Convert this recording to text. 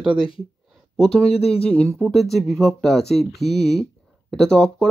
দেখি। প্রথমে যদি এই যে ইনপুটের যে বিভবটা আছে, এই ভি, এটা তো অফ করা।